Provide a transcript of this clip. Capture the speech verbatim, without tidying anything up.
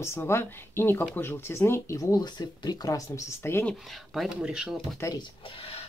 Смываю, и никакой желтизны, и волосы в прекрасном состоянии, поэтому решила повторить.